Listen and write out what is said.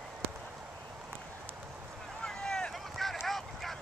Someone's got to help. He's got.